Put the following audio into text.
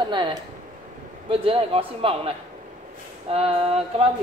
Này, bên dưới này có xi mỏng này. Các bác.